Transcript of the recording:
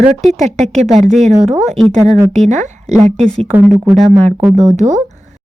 ರೊಟ್ಟಿ ತಟ್ಟಕ್ಕೆ ಬರದೇ ಇರೋರು ಈ ಥರ ರೊಟ್ಟಿನ ಲಟ್ಟಿಸಿಕೊಂಡು ಕೂಡ ಮಾಡ್ಕೋಬೋದು.